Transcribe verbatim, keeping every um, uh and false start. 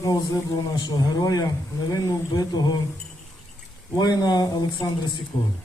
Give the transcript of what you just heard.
Одного загиблого нашого героя, невинно вбитого воїна Олександра Сікори.